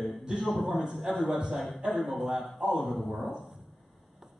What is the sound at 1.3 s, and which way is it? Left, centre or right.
Speech, right.